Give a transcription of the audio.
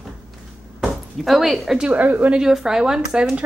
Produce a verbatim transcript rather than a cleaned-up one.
You oh wait, or do I want to do a fry one? Because I haven't turned.